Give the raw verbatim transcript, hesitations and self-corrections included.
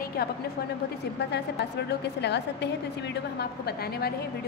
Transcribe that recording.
कि आप अपने फ़ोन में बहुत ही सिंपल तरह से पासवर्ड लॉक कैसे लगा सकते हैं, तो इसी वीडियो में हम आपको बताने वाले हैं। वीडियो।